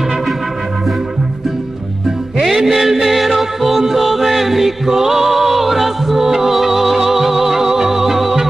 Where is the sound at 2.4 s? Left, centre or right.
Centre.